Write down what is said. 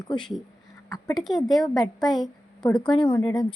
ఖుషి. అప్పటికే దేవ్ బెడ్పై పడుకొని ఉండడం.